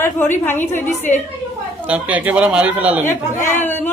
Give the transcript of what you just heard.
ভৰি ভাঙি থৈ দিছে। তেওঁক একেবাৰে মাৰি পেলালে নেকি?